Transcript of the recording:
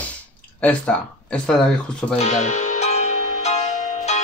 Esta es la que es justo para editar.